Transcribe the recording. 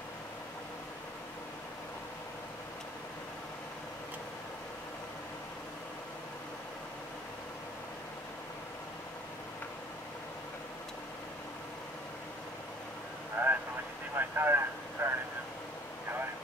Alright, so when you see my tires turning, just, you know,